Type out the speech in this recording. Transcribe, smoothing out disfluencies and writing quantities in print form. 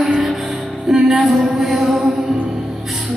Never will.